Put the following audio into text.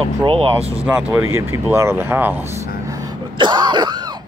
Parole officer was not the way to get people out of the house.